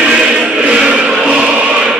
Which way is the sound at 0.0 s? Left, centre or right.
Right.